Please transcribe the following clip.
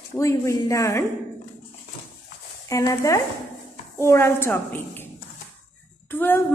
We will learn another oral topic. 12.